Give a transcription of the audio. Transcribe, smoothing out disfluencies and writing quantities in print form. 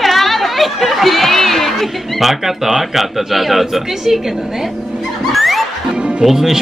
わかったわかった。じゃあじゃあじゃあ。美しいけどね。上手に。